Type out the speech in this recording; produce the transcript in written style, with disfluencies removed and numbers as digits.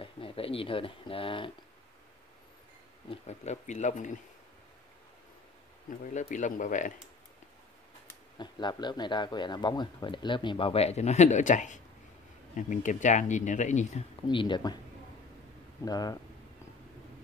Này dễ nhìn hơn này. Đấy. Có lớp vi lông này, có lớp vi lông bảo vệ này. Lạp lớp này ra có vẻ là bóng rồi, phải để lớp này bảo vệ cho nó đỡ chảy. Mình kiểm tra nhìn nó dễ nhìn, cũng nhìn được mà. Đó.